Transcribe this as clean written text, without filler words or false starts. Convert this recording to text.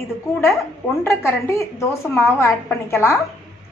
இது கூட 1.5 கரண்டி தோசை மாவு ஆட் பண்ணிக்கலாம்.